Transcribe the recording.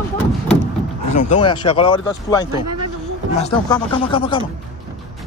Eles não estão? É, acho que agora é a hora de nós pular, então. Vai, vai, vai, vai. Mas não, calma, calma, calma, calma.